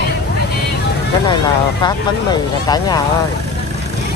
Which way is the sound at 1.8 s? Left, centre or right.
Centre.